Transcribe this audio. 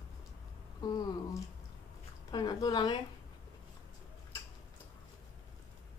Banyak tulangnya.